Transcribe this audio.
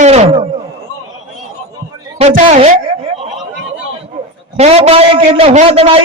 50 હે? 100 બાઈક એટલે 100 જણા.